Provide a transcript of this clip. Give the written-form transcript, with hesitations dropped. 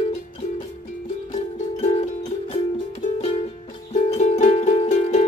(no speech)